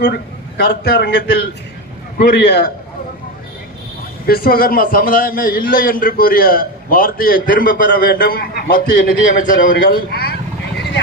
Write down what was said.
கருத்தரங்கத்தில் கூறிய விஸ்வகர்மா சமுதாயமே இல்லை என்று கூறிய வார்த்தையை திரும்ப பெற வேண்டும் மத்திய நிதியமைச்சர் அவர்கள்.